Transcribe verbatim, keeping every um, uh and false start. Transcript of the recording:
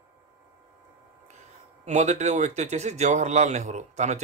మొదటి వ్యక్తి వచ్చేసి జవహర్లాల్ నెహ్రూ. తను.